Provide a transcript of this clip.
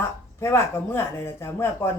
แพรวาก็เมือเลยล่ะจ้ะเมือก่อน